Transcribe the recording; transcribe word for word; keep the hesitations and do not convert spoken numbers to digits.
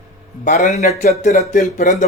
பரணி நட்சத்திரத்தில் பிறந்த.